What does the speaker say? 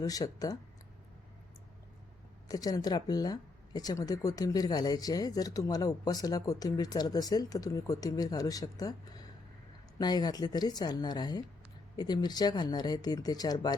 शकता. त्याच्यानंतर आपल्याला याच्यामध्ये कोथिंबीर घालायची आहे. जर तुम्हाला उपवासाला कोथिंबीर चालत असेल तर तुम्ही कोथिंबीर घालू शकता, नाही घातली तरी चालणार आहे. इथे मिरच्या घालणार आहे 3 ते 4 बारीक.